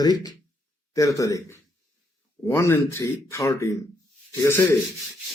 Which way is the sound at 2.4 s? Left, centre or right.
Left.